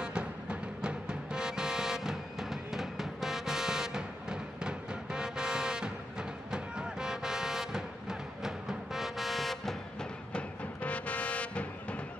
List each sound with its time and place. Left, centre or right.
0.0 s music: centre
10.3 s music: centre